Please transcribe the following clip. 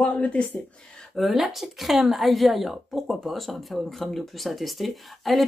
Le tester. La petite crème Ivia, pourquoi pas, ça va me faire une crème de plus à tester. Elle est